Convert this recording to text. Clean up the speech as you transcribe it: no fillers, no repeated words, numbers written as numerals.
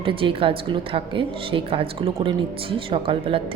যে কাজগুলো থাকে সেই কাজগুলো করে নিচ্ছি সকালবেলার।